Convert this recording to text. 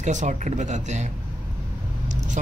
इसका शॉर्टकट बताते हैं।